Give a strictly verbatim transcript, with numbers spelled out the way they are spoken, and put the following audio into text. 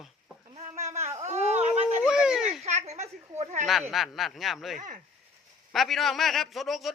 มามามาโอ้มาแต่นี่ก็นี่คักนี่มาสิขูดให้ นั่นนั่นนั่นงามเลย มาพี่น้องมาครับสดอกสด